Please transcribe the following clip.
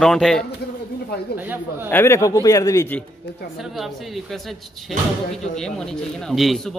ਪਰੌਂਠੇ। ਇਹ ਵੀ ਰੱਖੋ ਕੁੱਪ ਯਾਰ ਦੇ ਵਿੱਚ ਹੀ। सिर्फ आपसे रिक्वेस्ट है, 6 लोगों की जो गेम होनी चाहिए ना, वो सुबह।